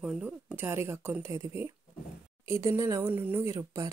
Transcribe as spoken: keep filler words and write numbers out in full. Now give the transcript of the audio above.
ಜಾರಿಗೆ ಹಾಕ್ಕೊತಾ ಇದ್ದೀವಿ. ಇದನ್ನು ನಾವು ನುಣ್ಣಗೆ ರುಬ್ಬಾರ್ದು.